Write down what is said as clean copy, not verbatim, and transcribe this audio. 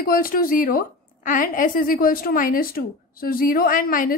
Equals to 0 and s is equals to minus 2. So 0 and minus